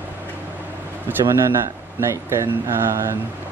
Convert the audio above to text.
Macam mana nak naikkan.